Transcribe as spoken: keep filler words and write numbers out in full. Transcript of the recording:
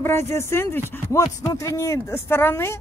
Безобразие сэндвич. Вот с внутренней стороны.